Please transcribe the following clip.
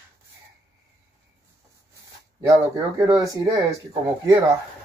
Ya, lo que yo quiero decir es que como quiera,